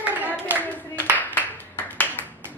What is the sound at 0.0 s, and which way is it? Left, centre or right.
Clapping, right.